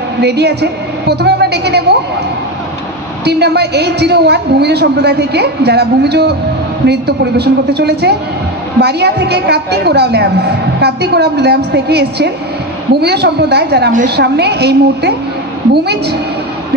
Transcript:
Ready আছে। প্রথমে আমরা ডেকে নেব টিম নাম্বার 801 ভূমিজ সম্প্রদায় থেকে, যারা ভূমিজ নৃত্য পরিবেশন করতে চলেছে। বাড়িয়া থেকে কার্তিক ওরাও ল্যাম্পস, কার্তিক ওরাও ল্যাম্পস থেকে এসছেন ভূমিজ সম্প্রদায়, যারা আমাদের সামনে এই মুহূর্তে ভূমিজ।